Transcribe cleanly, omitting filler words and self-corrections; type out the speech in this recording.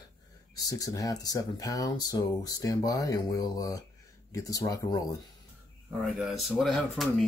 6.5 to 7 pounds. So stand by and we'll get this rock and rolling. All right, guys, so what I have in front of me